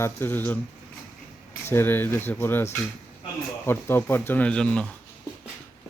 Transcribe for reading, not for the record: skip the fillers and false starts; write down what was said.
আত্মীয় স্বজন ছেড়ে এই দেশে পড়ে আছি অর্থ উপার্জনের জন্য।